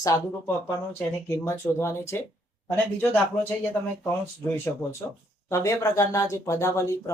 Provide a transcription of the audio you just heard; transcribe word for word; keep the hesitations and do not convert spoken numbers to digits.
સાદું રૂપ આપવાનું છે, એની કિંમત શોધવાની છે. અને બીજો દાખલો છે, એ તમે કૌંસ જોઈ શકો છો. તો આ બે પ્રકારના જે પદાવલી.